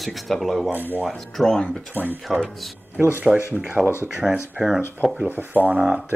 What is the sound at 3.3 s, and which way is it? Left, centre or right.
Speech, centre.